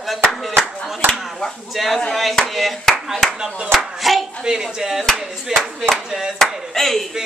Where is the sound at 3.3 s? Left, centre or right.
Right.